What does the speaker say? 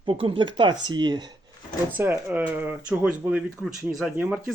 По комплектації оце чогось були відкручені задні амортизатори.